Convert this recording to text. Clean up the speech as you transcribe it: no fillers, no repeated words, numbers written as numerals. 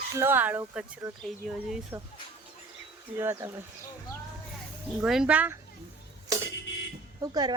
એટલો આળો કચરો થઈ ગયો, જોઈશો. જો તમે ગોવિંદબા, શું કરવા?